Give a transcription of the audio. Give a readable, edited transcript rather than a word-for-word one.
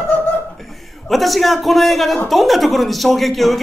私がこの映画でどんなところに衝撃を受け